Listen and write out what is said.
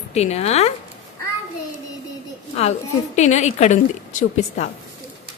15 ఇక్కడ ఉంది, చూపిస్తా.